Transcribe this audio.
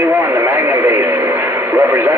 The Magnum base. Represent.